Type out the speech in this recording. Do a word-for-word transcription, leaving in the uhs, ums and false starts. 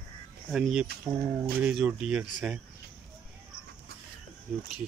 And ये पूरे जो डियर्स हैं जो कि।